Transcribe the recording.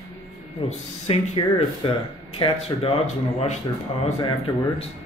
Little sink here if the cats or dogs want to wash their paws afterwards.